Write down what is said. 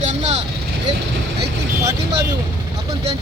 त्यांना एक नैतिक पाठिंबा देऊन आपण त्यांच्या.